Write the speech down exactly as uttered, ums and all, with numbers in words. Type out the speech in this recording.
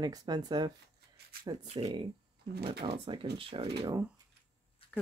Expensive. Let's see what else I can show you.